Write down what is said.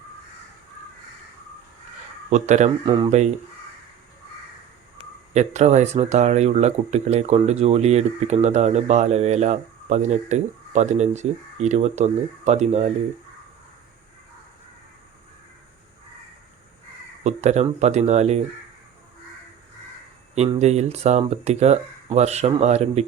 ഉത്തരം മുംബൈ. എത്ര വയസ്സിനു താഴെയുള്ള കുട്ടികളെക്കൊണ്ട് ജോലിയെടുപ്പിക്കുന്നതാണ് ബാലവേല? 18, 15, 21, 14. ഉത്തരം 14. ഇന്ത്യയിൽ സാമ്പത്തിക വർഷം ആരംഭിക്കുന്നത്?